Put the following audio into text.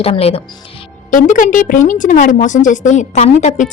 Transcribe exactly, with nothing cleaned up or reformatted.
లేదు. ఎందుకంటే ప్రేమించిన వాడు మోసం చేస్తే తన్ని తప్పించి.